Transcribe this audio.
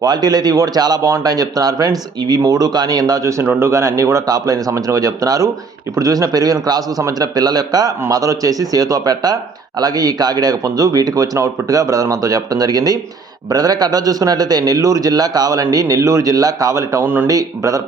క్వాలిటీలు అయితే ఇవి కూడా చాలా బాగుంటాయని చెప్తున్నారు ఫ్రెండ్స్. ఇవి మూడు కానీ ఇందా చూసిన రెండు కానీ అన్ని కూడా టాప్ లైన్ సంబంధించినవి చెప్తున్నారు. ఇప్పుడు చూసిన పెరువియన్ క్రాస్కు సంబంధించిన పిల్లల యొక్క మదర్ వచ్చేసి సేతువ పెట్ట, అలాగే ఈ కాకిడేగ పుంజు, వీటికి వచ్చిన అవుట్పుట్గా బ్రదర్ మనతో చెప్పడం జరిగింది. బ్రదర్ యొక్క అడ్రస్ చూసుకున్నట్లయితే నెల్లూరు జిల్లా కావలండి. నెల్లూరు జిల్లా కావలి టౌన్ నుండి బ్రదర్.